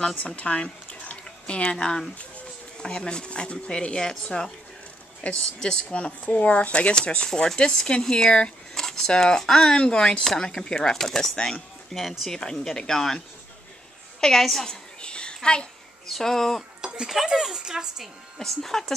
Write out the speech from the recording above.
Month sometime, and I haven't played it yet. So it's disc 1 of 4. So I guess there's 4 discs in here. So I'm going to set my computer up with this thing and see if I can get it going. Hey guys. Hi. So this is disgusting. It's not.